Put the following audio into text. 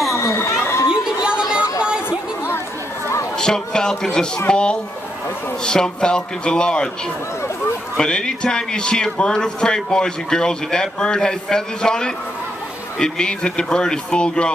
Family. You can yell them out, guys. You can. Some falcons are small, some falcons are large. But anytime you see a bird of prey, boys and girls, and that bird has feathers on it, it means that the bird is full grown.